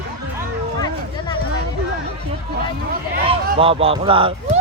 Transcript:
บอกมันว่า